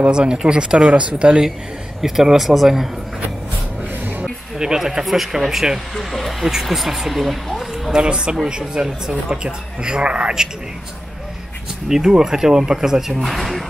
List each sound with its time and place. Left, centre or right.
0.1 s speech: right
2.0 s speech: centre
4.6 s speech: centre
5.9 s speech: centre
6.4 s speech: centre
7.9 s speech: centre
12.1 s speech: centre
13.2 s speech: centre